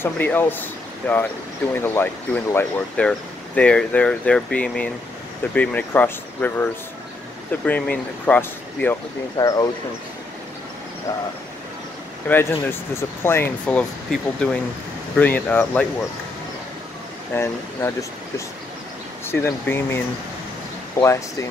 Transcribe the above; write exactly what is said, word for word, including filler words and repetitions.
Somebody else uh, doing the light, doing the light work. They're they're they're they're beaming, they're beaming across rivers, they're beaming across the the entire ocean. Uh, imagine there's there's a plane full of people doing brilliant uh, light work, and now just just see them beaming, blasting.